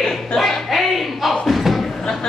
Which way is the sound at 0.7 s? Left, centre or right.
Centre.